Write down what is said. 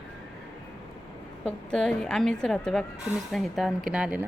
फक्त आम्हीच राहतो, बाकी कुणीच नाही तर आणखीन आलेलं.